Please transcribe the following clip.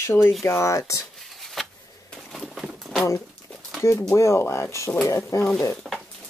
Actually got on Goodwill, actually, I found it.